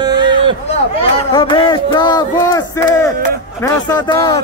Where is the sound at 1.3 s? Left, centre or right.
Centre.